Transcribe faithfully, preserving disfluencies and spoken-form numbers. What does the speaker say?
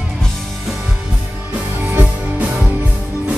(no speech)